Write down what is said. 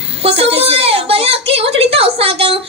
我家己一个人。不要紧，我共你斗相共。